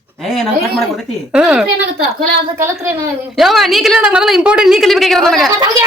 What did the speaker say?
ಏ, ನಂಗೆ ಕಟ್ ಮಾಡಕ್ ಬರ್ತೈತಿ. ಏನಾಗುತ್ತ ಕಲತ್ರ? ಯವ್ವ, ನೀ ಕಲಿ. ನಂಗೆ ಮೊದಲು ಇಂಪಾರ್ಟೆಂಟ್ ನೀ ಕಲಿಬೇಕಾಗಿರೋದು ನನಗೆ.